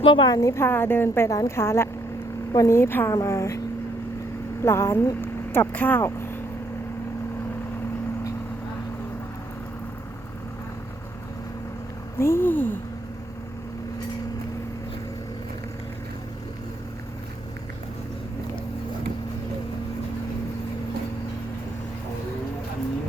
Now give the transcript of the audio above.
เมื่อวานนี้พาเดินไปร้านค้าละ วันนี้พามา ร้านกับข้าว นี่ อันนี้